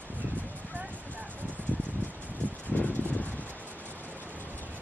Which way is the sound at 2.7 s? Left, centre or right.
Left.